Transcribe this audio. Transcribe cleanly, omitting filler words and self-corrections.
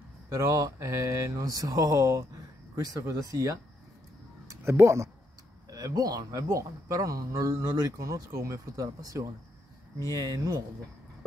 Però non so questo cosa sia. È buono. È buono, però non lo riconosco come frutto della passione. Mi è nuovo.